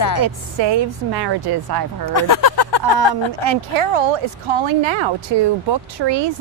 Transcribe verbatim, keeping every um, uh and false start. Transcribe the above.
It saves marriages, I've heard. Um, and Carol is calling now to book trees.